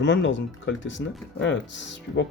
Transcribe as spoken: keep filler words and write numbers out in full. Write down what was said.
Görmem lazım kalitesini. Evet, bir bak.